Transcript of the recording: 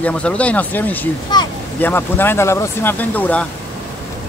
Vogliamo salutare i nostri amici? Diamo appuntamento alla prossima avventura?